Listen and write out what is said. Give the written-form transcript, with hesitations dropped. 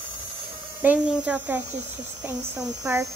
Bem-vindos ao teste de suspensão parte.